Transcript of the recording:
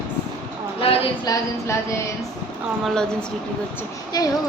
Lozenges, lozenges, lozenges. আমার মা lozenges বিক্রি করছে। যাই হোক।